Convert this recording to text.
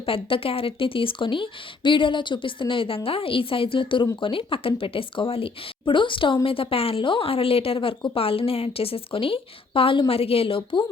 పెద్ద క్యారెట్ని తీసుకొని వీడియోలో చూపిస్తున్న విధంగా ఈ సైజులో తురుముకొని పక్కన పెట్టేసుకోవాలి. ఇప్పుడు స్టవ్ మీద ప్యాన్లో అర లీటర్ వరకు పాలను యాడ్ చేసేసుకొని పాలు మరిగేలోపు.